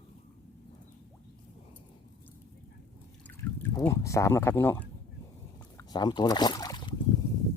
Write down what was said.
โอ้สามแล้วครับพี่น้อง สามตัวแล้วครับ